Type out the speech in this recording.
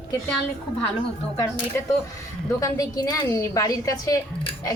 কেটে আনলে খুব ভালো হতো, কারণ এটা তো দোকান থেকে কিনে আনিনি, বাড়ির কাছে।